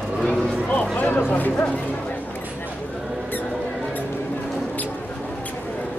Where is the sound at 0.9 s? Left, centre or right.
Left.